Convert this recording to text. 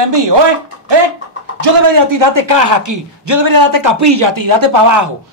Envío, ¿eh? ¿Eh? Yo debería a ti darte caja aquí. Yo debería darte capilla a ti, darte para abajo.